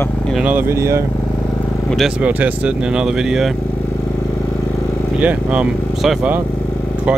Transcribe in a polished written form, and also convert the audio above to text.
In another video. We'll decibel test it in another video. But yeah, so far, quite